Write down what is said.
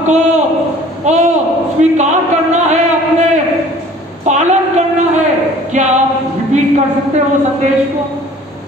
को स्वीकार करना है, अपने पालन करना है। क्या आप रिपीट कर सकते हो संदेश को?